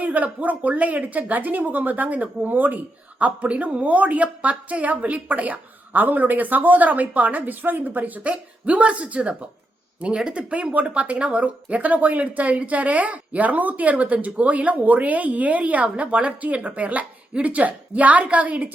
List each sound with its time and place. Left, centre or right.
0.0 s a woman's voice: right
3.2 s a woman's voice: right
8.2 s speech: right